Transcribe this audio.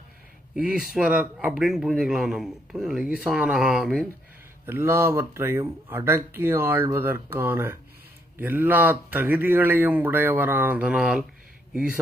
ஈஸ்வரர் அப்படின்னு புரிஞ்சுக்கலாம் நம்ம. புரியுதுங்களா? ஈசானஹா மீன்ஸ் எல்லாவற்றையும் அடக்கி ஆள்வதற்கான எல்லா தகுதிகளையும் உடையவரானதனால்.